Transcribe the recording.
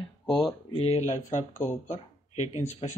और ये life raft के ऊपर एक इंस्पेक्शन।